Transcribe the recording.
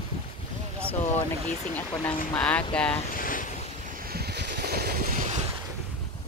So, nagising ako ng maaga.